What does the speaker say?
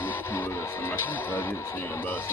Sama.